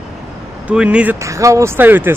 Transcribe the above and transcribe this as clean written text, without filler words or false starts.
তুই নিজে থাকা অবস্থায় হইতেছে।